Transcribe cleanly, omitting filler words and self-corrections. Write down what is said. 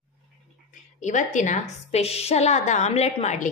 ಇವತ್ತಿನ ಸ್ಪೆಷಲ್ ಆದ ಆಮ್ಲೆಟ್ ಮಾಡಲಿಕ್ಕೆ.